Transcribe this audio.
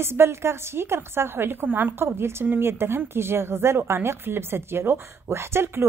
بالنسبة لل Cartier كنقترحوا عليكم عن قرب ديال 800 درهم، كيجي غزال وانيق في اللبسه ديالو، وحتى ال clou.